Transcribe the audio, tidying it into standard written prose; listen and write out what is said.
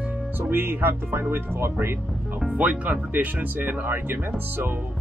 So we have to find a way to cooperate, avoid confrontations and arguments. So